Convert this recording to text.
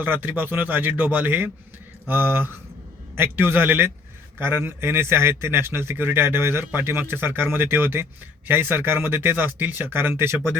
रात्रीपासूनच अजित डोभाल हे ॲक्टिव्ह झालेले आहेत, कारण NSA आहेत ते, national security adviser. पाठीमागच्या सरकारमध्ये ते होते, ह्याही सरकारमध्ये तेच असतील, कारण ते शपथ.